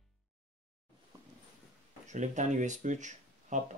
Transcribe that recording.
Şöyle bir tane USB 3 hub.